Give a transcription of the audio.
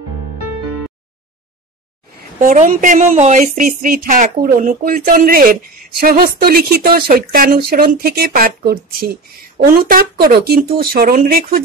পরম প্রেমময় শ্রী শ্রী ঠাকুর অনুকূলচন্দ্রের স্বহস্ত লিখিত সত্যানুসরণ থেকে পাঠ করছি। অনুতাপ করো, কিন্তু স্মরণ রেখো।